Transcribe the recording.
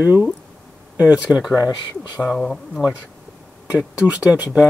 It's gonna crash, so I like to get two steps back.